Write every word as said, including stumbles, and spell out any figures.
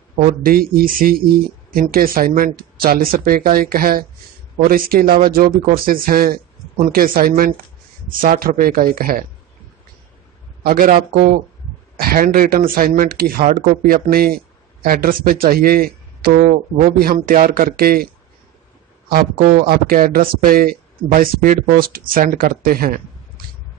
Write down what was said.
और D E C E, इनके assignment चालीस रुपये का एक है और इसके अलावा जो भी कोर्सेज हैं उनके असाइनमेंट साठ रुपये का एक है। अगर आपको hand written assignment की हार्ड कॉपी अपने एड्रेस पे चाहिए तो वो भी हम तैयार करके आपको आपके एड्रेस पे by speed post send करते हैं।